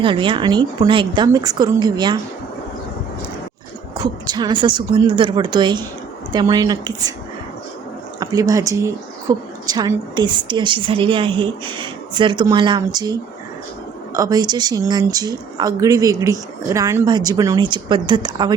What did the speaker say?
घालूया आणि पुन्हा एकदा मिक्स करून घेऊया. खूप छान असा सुगंध दरवळतो आहे, त्यामुळे नक्कीच आपली भाजी खूप छान टेस्टी अशी झालेली आहे. जर तुम्हाला आमची अभईच्या शेंगांची आगळी वेगळी रानभाजी बनवण्याची पद्धत आवडली.